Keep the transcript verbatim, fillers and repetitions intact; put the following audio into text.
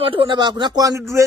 Abantu bonna bakunakwani.